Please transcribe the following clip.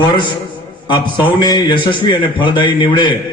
વર્ષ આપ સૌને યશસ્વી અને ફળદાયી નીવડે.